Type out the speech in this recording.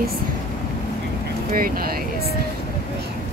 Very nice.